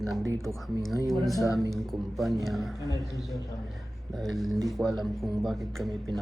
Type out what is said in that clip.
Nandito kami ngayon sa aming kumpanya dahil hindi ko alam kung bakit kami.